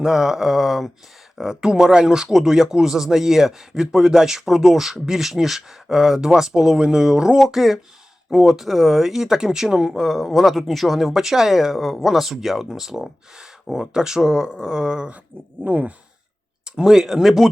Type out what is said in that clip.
На ту моральну шкоду, яку зазнає відповідач впродовж більш ніж 2,5 роки. От, і таким чином вона тут нічого не вбачає, вона суддя, одним словом. От, так що ну, ми не будемо.